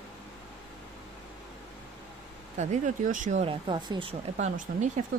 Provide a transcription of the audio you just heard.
Θα δείτε ότι όση ώρα το αφήσω επάνω στο νύχι, αυτό